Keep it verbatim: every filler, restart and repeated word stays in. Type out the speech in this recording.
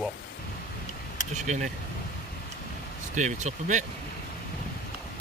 Just going to stir it up a bit.